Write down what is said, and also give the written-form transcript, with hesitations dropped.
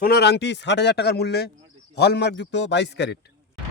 সোনার আংটি 60,000 টাকার মূল্যে, হলমার্কযুক্ত 22 ক্যারেট।